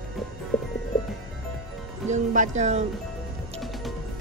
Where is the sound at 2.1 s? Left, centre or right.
Right.